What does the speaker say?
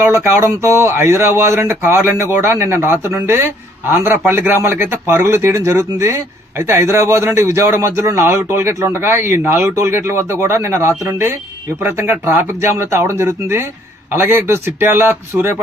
కావడంతో హైదరాబాద్ నుండి కార్లన్నీ కూడా నిన్న రాత్రి నుండి ఆంధ్ర పల్లి గ్రామాలకైతే పరుగులు తీయడం జరుగుతుంది. అయితే హైదరాబాద్ నుండి విజయవాడ మధ్యలో 4 టోల్ గేట్లు ఉండగా ఈ 4 టోల్ గేట్ల వద్ద కూడా నిన్న రాత్రి నుండి విపరీతంగా ట్రాఫిక్ జామ్లు అయితే అవడం జరుగుతుంది. అలాగే ఇటు చిట్యాల, సూర్యాపేట.